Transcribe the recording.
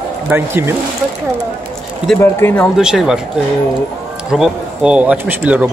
Ben kimim? Bakalım. Bir de Berkay'ın aldığı şey var. Robot. O açmış bile robot.